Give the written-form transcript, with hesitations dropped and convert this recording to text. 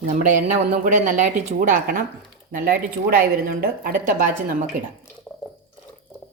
നമ്മുടെ എണ്ണ ഒന്നും കൂടെ നല്ലതായിട്ട് ചൂടാക്കണം. നല്ലതായിട്ട് ചൂടായി വരുന്നുണ്ട്. അടുത്ത ബാച്ച് നമുക്കിടാം.